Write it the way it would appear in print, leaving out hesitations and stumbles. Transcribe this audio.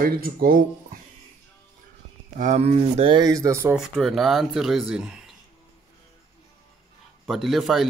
Ready to go. There is the software, nansi resin, but ile file.